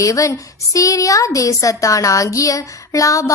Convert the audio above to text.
தேவன் சீரியா தேசத்தானாகிய.